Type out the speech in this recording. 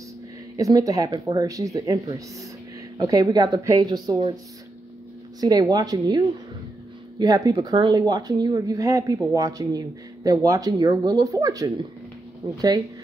It's meant to happen for her. She's the Empress. Okay, we got the Page of Swords. See, they watching you. You have people currently watching you, or you've had people watching you. They're watching your Wheel of Fortune. Okay?